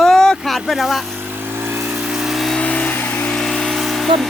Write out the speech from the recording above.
ขาดไปแล้วอะ ต้น